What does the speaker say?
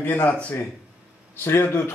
Комбинации следует.